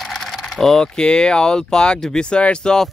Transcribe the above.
Okay, all parked besides of.